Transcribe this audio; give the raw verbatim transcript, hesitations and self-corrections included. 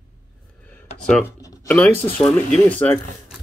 So, a nice assortment. Give me a sec.